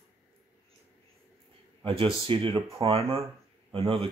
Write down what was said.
I just seated a primer, another